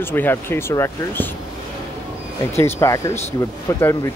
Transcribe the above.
We have case erectors and case packers. You would put that in.